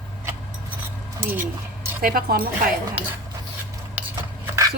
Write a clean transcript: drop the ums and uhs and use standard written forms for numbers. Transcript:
นี่ใส่ผักหอมลงไปนะคะ